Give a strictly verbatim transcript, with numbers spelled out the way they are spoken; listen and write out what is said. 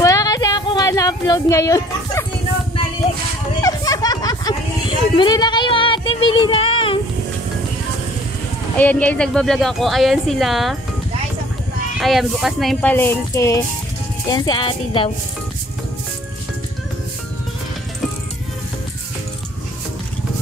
Wala kasi ako nga na-upload ngayon. Bili na kayo ate, bili na. Ayan guys, nagbablog ako. Ayan sila. Ayan, bukas na yung palengke. Ayan si ate daw.